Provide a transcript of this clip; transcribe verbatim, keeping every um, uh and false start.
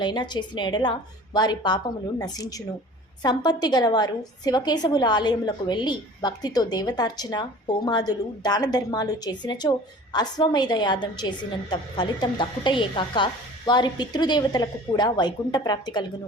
చేసిన ఎడల వారి పాపములు నశించును. సంపత్తి గలవారు శివకేశవుల ఆలయములకు వెళ్ళి భక్తితో దేవతార్చన, హోమాదులు, దాన ధర్మాలు చేసినచో అశ్వమేధ యాగం చేసినంత ఫలితం దక్కుటయే కాక వారి పితృదేవతలకు కూడా వైకుంఠ ప్రాప్తి కలుగును.